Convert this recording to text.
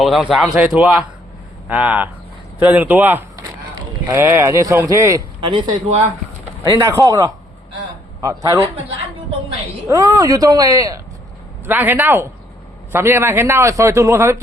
233ใส่ทัว เสื้อหนึ่งตัว เอออันนี้ส่งที่ อันนี้ใส่ทัว อันนี้นาคอกเนาะ อ่า อ๋อถ่ายรูป มันร้านอยู่ตรงไหน เอออยู่ตรงไอ้ รางแคนเน่า สามแยกรางแคนเน่าซอยตุลวง37